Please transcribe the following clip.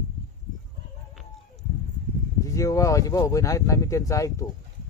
जे जे भावाचे भाऊ बहीण आहेत ना, मी त्यांचं ऐकतो.